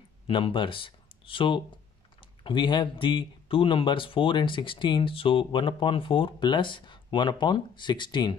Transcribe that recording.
numbers. So we have the two numbers 4 and 16, so 1 upon 4 plus 1 upon 16.